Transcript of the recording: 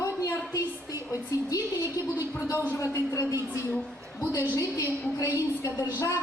Народні артисти, оці діти, які будуть продовжувати традицію, буде жити українська держава.